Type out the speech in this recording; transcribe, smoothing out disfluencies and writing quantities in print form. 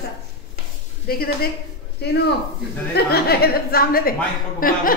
देख इधर देख चीनू, इधर सामने देख।